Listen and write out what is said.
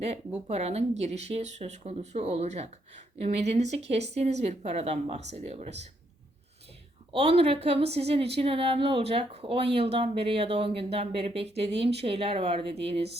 Bu paranın girişi söz konusu olacak. Ümidinizi kestiğiniz bir paradan bahsediyor burası. 10 rakamı sizin için önemli olacak. 10 yıldan beri ya da 10 günden beri beklediğim şeyler var dediğiniz.